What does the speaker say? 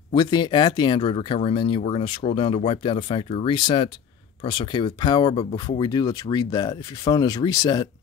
At the Android recovery menu, we're going to scroll down to Wipe Data Factory Reset, press OK with power, but before we do, let's read that. If your phone is reset,